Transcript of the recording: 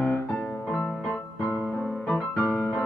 (no speech)